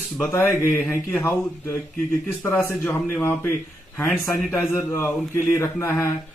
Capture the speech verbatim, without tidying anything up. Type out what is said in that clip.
बताए गए हैं कि हाउ कि, कि किस तरह से जो हमने वहां पे हैंड सैनिटाइजर उनके लिए रखना है।